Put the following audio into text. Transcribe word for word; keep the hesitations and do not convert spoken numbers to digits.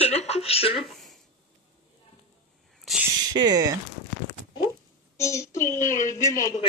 C'est le coup, c'est le coup. Shit. Ils t'ont euh, démembré.